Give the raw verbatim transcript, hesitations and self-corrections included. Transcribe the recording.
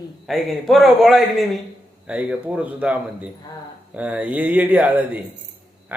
आहे की नाही? पोरं बोळा आहे की नाही मी? आहे का? पोरं सुद्धा म्हणते हा. अं, ये येडी हळद आहे.